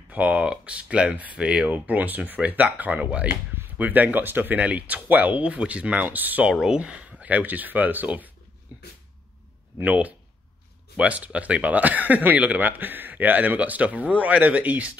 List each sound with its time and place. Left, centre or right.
0.1 s speech: centre
8.7 s a sound: right
9.8 s speech: right